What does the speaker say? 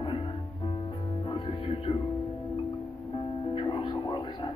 What did you do? Charles, the world is not.